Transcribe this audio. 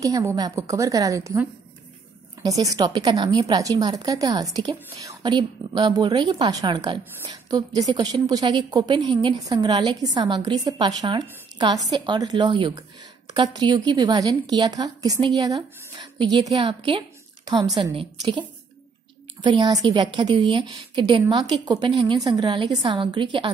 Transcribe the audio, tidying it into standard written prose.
हैं वो मैं आपको कवर करा देती हूँ। जैसे इस टॉपिक का नाम ही है प्राचीन भारत का इतिहास, ठीक है, और ये बोल रहे हैं कि पाषाण काल। तो जैसे क्वेश्चन पूछा है कि कोपेनहेगन संग्रहालय की सामग्री से पाषाण, कांस्य और लौह युग का त्रियुगी विभाजन किया था, किसने किया था? तो ये थे आपके थॉमसन ने, ठीक है। फिर यहाँ इसकी व्याख्या दी हुई है कि डेनमार्क के कोपेनहेगन संग्रहालय की सामग्री के